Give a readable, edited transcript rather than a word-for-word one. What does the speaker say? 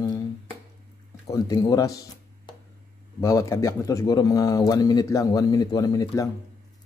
Konting oras. Bawat kabiyak nito siguro mga 1 minute lang, 1 minute, 1 minute lang.